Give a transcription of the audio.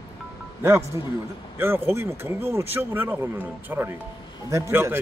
내가 9등급이거든? 야, 그냥 거기 뭐 경비원으로 취업을 해라 그러면은 차라리. 나쁘지 않지.